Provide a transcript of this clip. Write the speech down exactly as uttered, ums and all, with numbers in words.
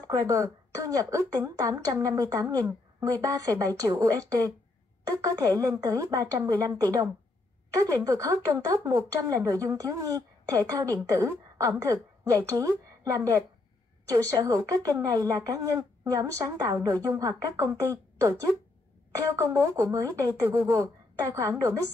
Subscriber, thu nhập ước tính tám trăm năm mươi tám nghìn, mười ba phẩy bảy triệu u ét đê, tức có thể lên tới ba trăm mười lăm tỷ đồng. Các lĩnh vực hot trong top một trăm là nội dung thiếu nhi, thể thao điện tử, ẩm thực, giải trí, làm đẹp. Chủ sở hữu các kênh này là cá nhân, nhóm sáng tạo nội dung hoặc các công ty, tổ chức. Theo công bố của mới đây từ Google, tài khoản độ mix.